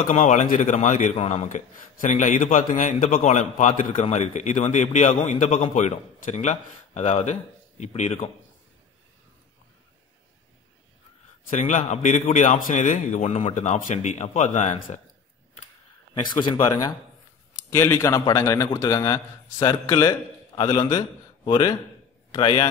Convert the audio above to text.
பக்கமாக வளைஞ்சிருக்கிற மாதிரி இருக்கணும் நமக்கு. சரிங்களா? இது பார்த்துங்க, இந்த பக்கம் பார்த்துட்டு இருக்கிற மாதிரி இருக்கு. இது வந்து எப்படி ஆகும்? இந்த பக்கம் போயிடும். சரிங்களா? அதாவது இப்படி இருக்கும். சரிங்களா? அப்படி இருக்கக்கூடிய ஆப்ஷன் எது? இது ஒன்று மட்டும்தான், ஆப்ஷன் டி. அப்போ அதுதான் answer. Next question பாருங்க. கேள்விக்கான படங்கள் என்ன கொடுத்துருக்காங்க? சர்க்கிள், அதில் வந்து ஒரு ட்ரையாங்கிள்.